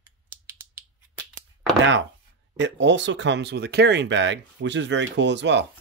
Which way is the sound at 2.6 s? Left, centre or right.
Right.